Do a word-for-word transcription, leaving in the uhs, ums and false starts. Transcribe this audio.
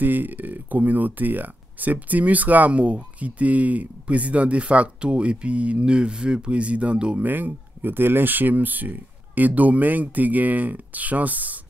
Kominote a. Septimus Rameau, ki te prezidan defakto epi neve prezidan Domingue, yo te lenche msye. E Domingue te gen chans.